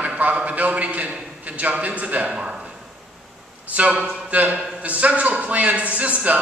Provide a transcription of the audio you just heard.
Profit, but nobody can jump into that market. So the central plan system.